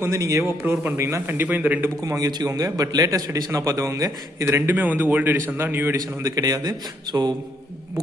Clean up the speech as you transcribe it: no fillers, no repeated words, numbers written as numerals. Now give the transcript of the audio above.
வந்து நீங்கள் ஏவோ ப்ரிஃபர் பண்ணுறீங்கன்னா கண்டிப்பாக இந்த ரெண்டு புக்கும் வாங்கி வச்சுக்கோங்க. பட் லேட்டஸ்ட் எடிஷனாக பார்த்தவங்க, இது ரெண்டுமே வந்து ஓல்டு எடிஷன் தான், நியூ எடிஷன் வந்து கிடையாது. ஸோ.